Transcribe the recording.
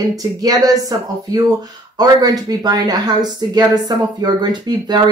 Together. Some of you are going to be buying a house together. Some of you are going to be very